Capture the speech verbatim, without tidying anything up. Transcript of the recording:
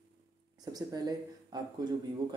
सबसे पहले आपको जो वीवो का।